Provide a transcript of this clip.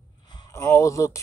All those little